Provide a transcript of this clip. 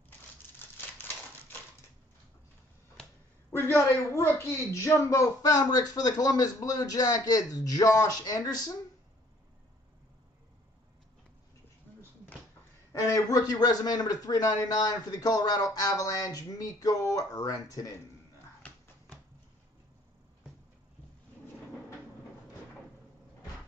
We've got a rookie jumbo fabrics for the Columbus Blue Jackets, Josh Anderson. And a rookie resume number 399 for the Colorado Avalanche, Mikko Rantanen.